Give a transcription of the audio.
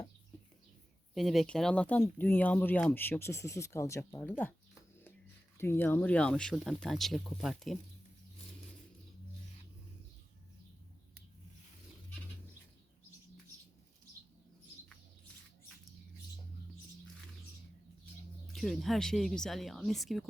Beni bekler. Allah'tan dün yağmur yağmış. Yoksa susuz kalacaklardı da. Dün yağmur yağmış. Şuradan bir tane çilek kopartayım. Köyün her şeyi güzel ya. Mis gibi.